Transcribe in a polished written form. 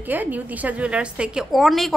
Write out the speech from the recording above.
New দিশা jewellers থেকে অনেক।